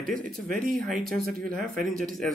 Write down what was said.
It's a very high chance that you will have pharyngitis as